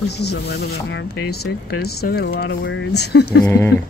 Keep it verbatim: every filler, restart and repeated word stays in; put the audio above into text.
This is a little bit more basic, but it's still got a lot of words. Mm-hmm.